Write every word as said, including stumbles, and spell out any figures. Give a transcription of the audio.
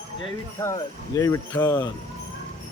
Jai Vitthal. Jai Vitthal.